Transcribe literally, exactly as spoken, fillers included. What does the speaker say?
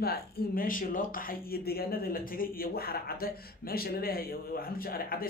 In meeshii loo qaxay iyo deegaanada la tegay iyo waxara cadde meesha laleeyahay, waxaan Ari Cadde.